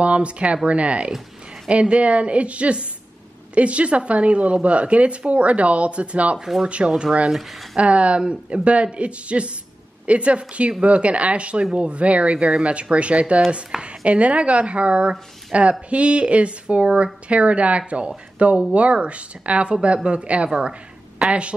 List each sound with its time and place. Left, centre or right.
0.0 s speech: right
6.9 s speech: right
7.7 s speech: right